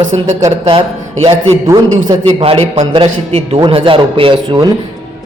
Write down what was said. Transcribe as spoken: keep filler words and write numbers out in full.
पसंत करतात. याचे दोन दिवसाचे भाडे पंधराशे ते दोन हजार रुपये असून.